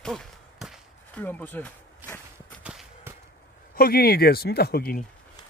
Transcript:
이거 한번 보세요. 흑인이 되었습니다. 흑인이.